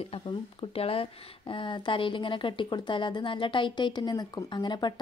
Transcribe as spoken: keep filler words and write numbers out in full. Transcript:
അപ്പം കുട്ടികളെ തലയിലിങ്ങനെ കെട്ടിക്കൊടുത്താൽ അത് നല്ല ടൈറ്റായിട്ട് തന്നെ നിൽക്കും. അങ്ങനെ പെട്ടെന്ന്.